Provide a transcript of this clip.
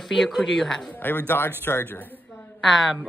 Vehicle do you have? I have a Dodge Charger.